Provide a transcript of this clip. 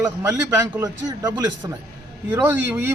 వాళ్ళకి మళ్ళీ బ్యాంకులు వచ్చి డబ్బులు ఇస్తున్నాయి. ఈరోజు ఈ